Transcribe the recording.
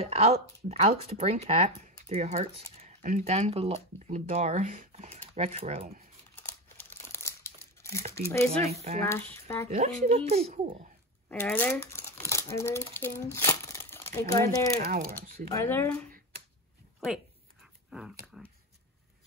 Alex DeBrincat, 3 of Hearts, and Dan Vladar, Retro. It could be Wait, is there flashback? They actually look pretty cool. Wait, are there? Are there things? Like, are there? Power. Are there? Wait. Oh, God.